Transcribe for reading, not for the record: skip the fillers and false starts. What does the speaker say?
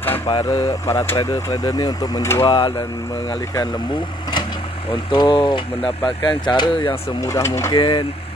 Para trader-trader ni untuk menjual dan mengalihkan lembu untuk mendapatkan cara yang semudah mungkin.